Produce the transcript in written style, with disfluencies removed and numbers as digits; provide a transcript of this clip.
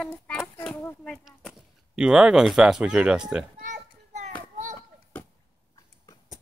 Faster with my duster. You are going fast with your duster.